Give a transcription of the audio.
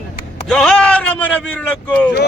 జోహార్ అమర వీరులకు.